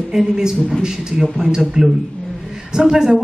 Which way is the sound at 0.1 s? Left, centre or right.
Centre.